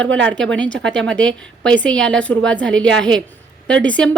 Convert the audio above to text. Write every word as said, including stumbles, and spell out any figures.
सर्व लाडक्या बहिणींच्या खात्यामध्ये पैसे यायला सुरुवात झालेली आहे. तर डिसेंबर.